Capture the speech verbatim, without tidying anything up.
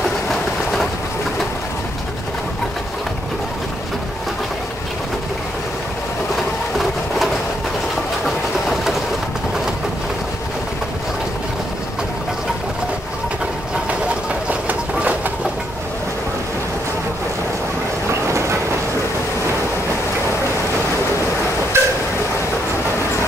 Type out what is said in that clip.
(no speech)